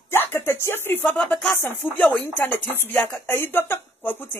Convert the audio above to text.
Da Akatakyie Afrifa ba bɛka asɛmfo bi a wɔ internet nso bi aka ɛyi Dr. Kwaku Ten.